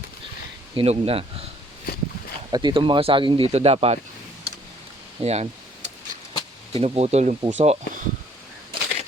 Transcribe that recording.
Hinog na. At itong mga saging dito dapat, ayan, pinuputol yung puso.